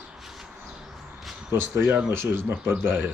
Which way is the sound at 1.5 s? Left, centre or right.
Right.